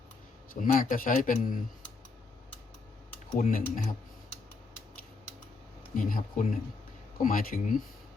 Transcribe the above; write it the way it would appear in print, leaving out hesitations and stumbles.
ส่วนมากจะใช้เป็น คูณ1นะครับ นี่นะครับคูณ1ก็หมายถึง